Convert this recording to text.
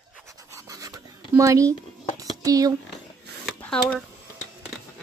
Money, steel, power.